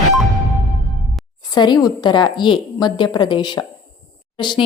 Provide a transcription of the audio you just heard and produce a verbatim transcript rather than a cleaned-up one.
ಸರಿ ಉತ್ತರ ಎ ಮಧ್ಯಪ್ರದೇಶ. ಪ್ರಶ್ನೆ.